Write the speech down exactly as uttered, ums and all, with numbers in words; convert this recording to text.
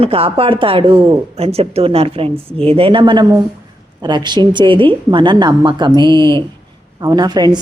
కాపాడుతాడు అని చెప్తూ ఉన్నారు ఫ్రెండ్స్. ఏదైనా మనము రక్షించేది మన నమ్మకమే, అవునా ఫ్రెండ్స్?